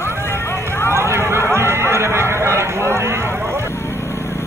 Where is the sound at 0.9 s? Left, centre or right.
Right.